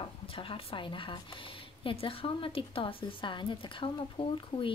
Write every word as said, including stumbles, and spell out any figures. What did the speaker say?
ของชาวธาตุไฟนะคะ อยากจะเข้ามาติดต่อสื่อสาร อยากจะเข้ามาพูดคุย